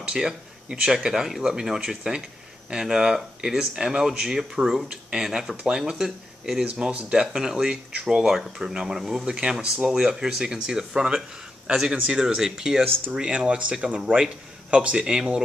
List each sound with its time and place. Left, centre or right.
0.0 s speech: centre
6.6 s a man's voice: centre